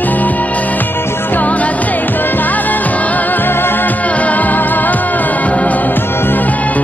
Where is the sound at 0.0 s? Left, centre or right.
Left.